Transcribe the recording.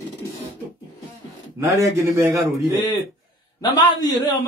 Na arĩa angĩ nĩ megarũrire. Na mathiĩ nĩo.